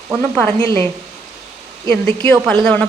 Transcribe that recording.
ഒന്നും പറഞ്ഞില്ലേ? എന്തൊക്കെയോ പലതവണ.